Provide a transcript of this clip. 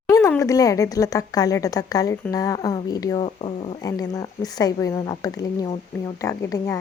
ഇനി നമ്മളിതിൽ ആഡ് ചെയ്തിട്ടുള്ള തക്കാളി കേട്ടോ. തക്കാളി ഇടുന്ന വീഡിയോ എന്റെ നിന്ന് മിസ്സായി പോയി തോന്നുന്നു. അപ്പോൾ ഇതിൽ മ്യൂട്ടാക്കിയിട്ട് ഞാൻ.